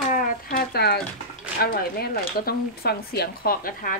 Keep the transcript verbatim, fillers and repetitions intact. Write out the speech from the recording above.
ถ้าถ้าจะ อร่อยไม่อร่อยก็ต้องฟังเสียงเคาะกระทะ